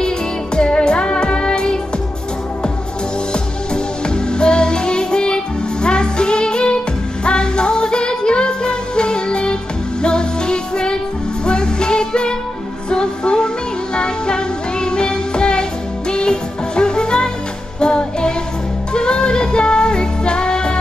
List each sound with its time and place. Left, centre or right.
0.6 s music: left
3.7 s music: left